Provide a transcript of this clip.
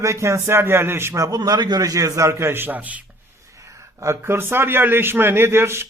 Ve kentsel yerleşme, bunları göreceğiz arkadaşlar. Kırsal yerleşme nedir?